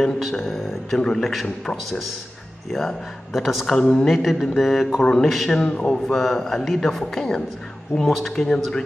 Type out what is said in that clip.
General election process, yeah, that has culminated in the coronation of a leader for Kenyans, who most Kenyans.